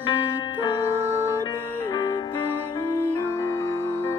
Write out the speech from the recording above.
人でいたいよ。